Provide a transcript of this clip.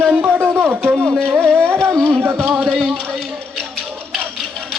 അൻപൊടു നോക്കും നേരം തഥാതൈ.